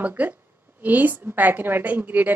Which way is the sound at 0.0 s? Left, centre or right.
Right.